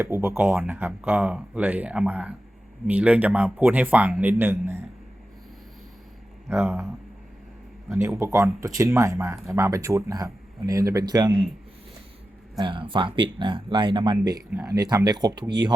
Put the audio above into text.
อุปกรณ์นะครับ ก็เลยเอามามีเรื่องจะมาพูดให้ฟังนิดนึงนะฮะ ก็ อันนี้อุปกรณ์ตัวชิ้นใหม่มาเป็นชุดนะครับ อันนี้จะเป็นเครื่อง ฝาปิดนะไล่น้ำมันเบรกนะอันนี้ทำได้ครบทุกยี่ห้อ